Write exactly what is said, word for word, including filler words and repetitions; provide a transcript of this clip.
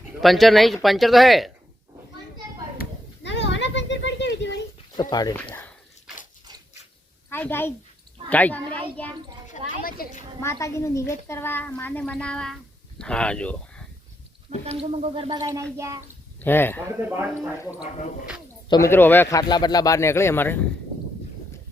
Puncture નહીં, puncture તો હે. નવે ઓના પંચર પડી જવી હતી વળી. તો પાડી છે. Hi guys. કાંઈ. ગામડે આવી ગયા માતાજીનું નિવેદ કરવા, માને મનાવા. હા, જો. કંગુ મંગુ ગરબા ગાઈને આવી ગયા. હે, તો મિત્રો, હવે ખાટલા બાટલા બહાર નીકળી અમારે.